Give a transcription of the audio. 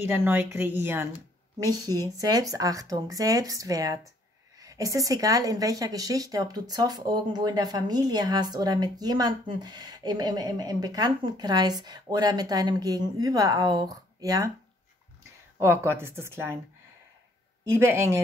Wieder neu kreieren. Michi, Selbstachtung, Selbstwert. Es ist egal, in welcher Geschichte, ob du Zoff irgendwo in der Familie hast oder mit jemandem im Bekanntenkreis oder mit deinem Gegenüber auch, ja? Oh Gott, ist das klein. Liebe Engel,